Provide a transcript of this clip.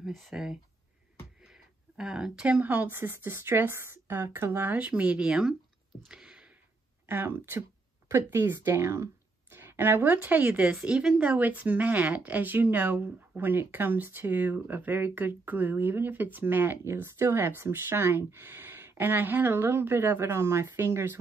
Let me see. Tim Holtz's Distress Collage Medium to put these down. And I will tell you this, even though it's matte, as you know, when it comes to a very good glue, even if it's matte, you'll still have some shine. And I had a little bit of it on my fingers.